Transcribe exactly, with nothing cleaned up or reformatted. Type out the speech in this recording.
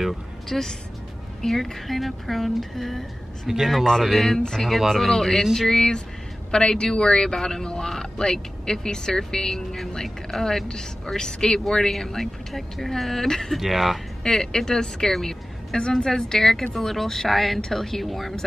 Just, you're kind of prone to some I get in a lot of in, I have a lot He gets of little injuries. injuries, but I do worry about him a lot. Like if he's surfing, I'm like, oh, I just, or skateboarding, I'm like, protect your head. Yeah. It, it does scare me. This one says Derek is a little shy until he warms